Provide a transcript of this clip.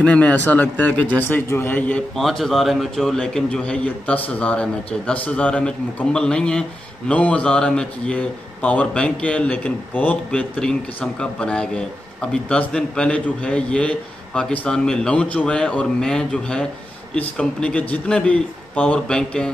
देखने में ऐसा लगता है कि जैसे जो है ये 5000 mAh हो, लेकिन जो है ये 10,000 mAh है। 10,000 mAh मुकम्मल नहीं है, 9000 mAh ये पावर बैंक है, लेकिन बहुत बेहतरीन किस्म का बनाया गया है। अभी 10 दिन पहले जो है ये पाकिस्तान में लॉन्च हुआ है और मैं जो है इस कंपनी के जितने भी पावर बैंक हैं।